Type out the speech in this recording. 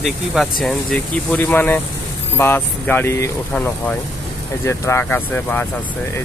দেখতেই পাচ্ছেন যে কি পরিমাণে বাস গাড়ি ওঠানো হয়। এই যে ট্রাক আছে, বাস আছে। এই।